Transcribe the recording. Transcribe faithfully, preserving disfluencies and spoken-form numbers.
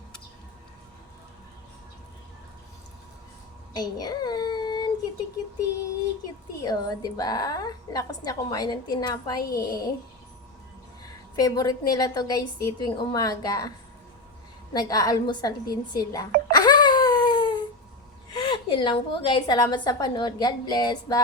Ayan, cutie, cutie, cutie, oh, 'di ba? Lakas niya kumain ng tinapay eh. Favorite nila to guys, eh, tuwing umaga. Nag-aalmusal din sila. Ah! Yun lang po guys. Salamat sa panood. God bless. Bye.